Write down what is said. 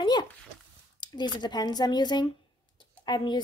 And yeah, these are the pens I'm using.